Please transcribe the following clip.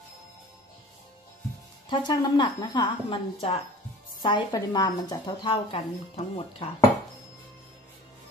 ถ้าชั่งน้ำหนักนะคะมันจะไซส์ปริมาณมันจะเท่าๆกันทั้งหมดค่ะ